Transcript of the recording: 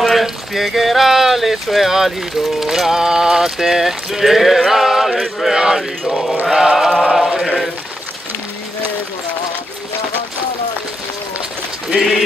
Spiegherà le sue ali dorate. Spiegherà le sue ali dorate. Inesorabile avanza la legione.